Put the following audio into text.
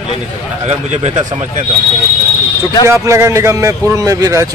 ले नहीं सकता। अगर मुझे बेहतर समझते हैं तो हमको वोट करें। चूँकि आप नगर निगम में पूर्व में भी रह